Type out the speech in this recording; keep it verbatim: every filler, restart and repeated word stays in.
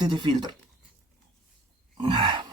Фільтр.